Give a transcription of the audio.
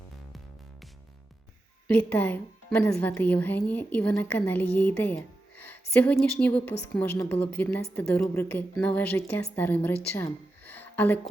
Вітаю! Мене звати Євгенія і ви на каналі Є Ідея. Сьогоднішній випуск можна було б віднести до рубрики «Нове життя старим речам». Але